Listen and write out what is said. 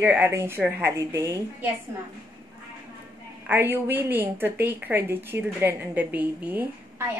Arrange your holiday? Yes, ma'am. Are you willing to take care the children and the baby? I